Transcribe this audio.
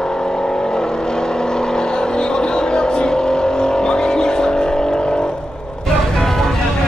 En laat in ieder geval veel geweld zien. Maar geen goede start.